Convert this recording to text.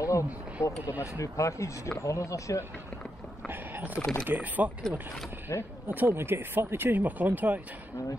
Offered them this new package, get the hunters or shit. I told them to get fucked. Eh? I told them to get fucked, they changed my contract. Aye.